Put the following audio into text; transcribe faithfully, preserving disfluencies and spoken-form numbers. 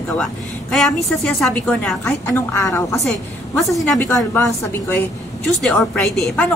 Gawa. Kaya minsan sinasabi ko na kahit anong araw, kasi once na sinabi ko, halimbawa sabihin ko eh, Tuesday or Friday, eh, paano